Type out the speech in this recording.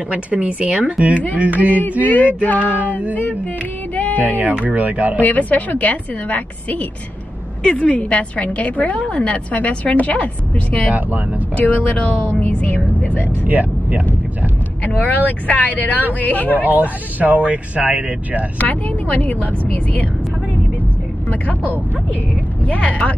Went to the museum. Zippity doo dah, zippity day. Yeah, we really got it. We have a special guest in the back seat. It's me. Best friend Gabriel, and that's my best friend Jess. We're just gonna do a little museum visit. Yeah, exactly. And we're all excited, aren't we? We're all so excited, Jess. Am I the only one who loves museums? How many have you been to? I'm a couple. Have you? Yeah. Art